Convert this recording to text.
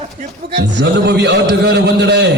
ಅನುಭವಿ ಆಟಗಾರ ಒಂದೆಡೆ.